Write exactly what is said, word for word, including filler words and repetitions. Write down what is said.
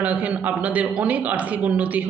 রাখেন, আপনাদের অনেক আর্থিক উন্নতি।